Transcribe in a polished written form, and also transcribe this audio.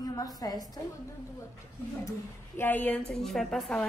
Em uma festa. E aí antes a gente vai passar lá.